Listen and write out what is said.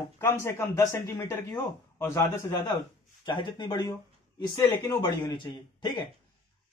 कम से कम 10 सेंटीमीटर की हो और ज्यादा से ज्यादा चाहे जितनी बड़ी हो, इससे लेकिन वो बड़ी होनी चाहिए, ठीक है।